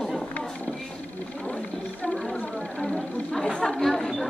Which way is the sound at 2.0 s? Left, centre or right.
Left.